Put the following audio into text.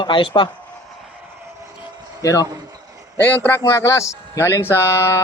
Ayos pa. Yan o. Eh yung truck mga kalas. Galing sa